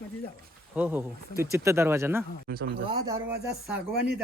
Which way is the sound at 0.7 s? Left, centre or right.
Centre.